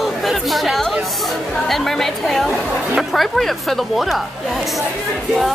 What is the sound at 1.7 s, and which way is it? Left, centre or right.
Speech, centre.